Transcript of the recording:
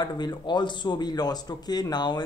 Will also be lost. Okay, now.